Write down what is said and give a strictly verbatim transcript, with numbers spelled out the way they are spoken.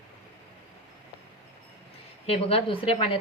हे बघा, दुसऱ्या पाण्यात.